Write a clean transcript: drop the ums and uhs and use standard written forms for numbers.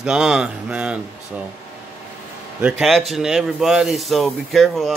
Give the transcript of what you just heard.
Gone, man. So they're catching everybody, so be careful.